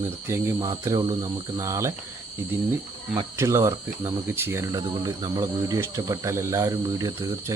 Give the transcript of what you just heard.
നിർത്തിയെങ്കിൽ മാത്രമേ ഉള്ളൂ നമുക്ക് നാളെ ഇതിന് മറ്റുള്ള വർക്ക് നമുക്ക് ചെയ്യാനുണ്ട്. അതുകൊണ്ട് നമ്മളെ വീഡിയോ ഇഷ്ടപ്പെട്ടാൽ എല്ലാവരും വീഡിയോ തീർച്ചയായും.